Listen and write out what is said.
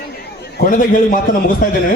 ಕೊನೆದಾಗಿ ಹೇಳಿ ಮಾತನ್ನ ಮುಗಿಸ್ತಾ ಇದ್ದೇನೆ.